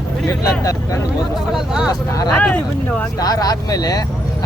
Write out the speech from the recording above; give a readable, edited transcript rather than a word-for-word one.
ಮೆಟ್ಲು ಹತ್ಕೊಂಡು ಹೋದ್ರು. ಸ್ಟಾರ್ ಆದ್ಮೇಲೆ.